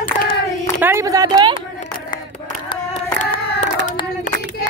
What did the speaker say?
ताली बजा दो।